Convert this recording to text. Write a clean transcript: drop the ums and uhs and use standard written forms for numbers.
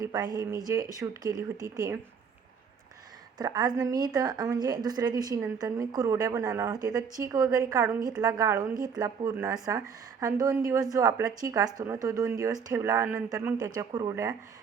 Clip आहे मी जे shoot केली होती ते. तर आज ना मी तर म्हणजे दुसऱ्या दिवशी नंतर मी कुरवड्या बनवणार होते. तर चीक वगैरे काढून घेतला, गाळून घेतला पूर्ण असा, आणि 2 दिवस जो आपला चीक असतो ना तो 2 दिवस ठेवला, नंतर मग त्याच्या कुरवड्या.